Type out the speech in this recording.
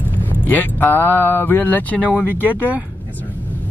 Yeah, we'll let you know when we get there. Yes, sir.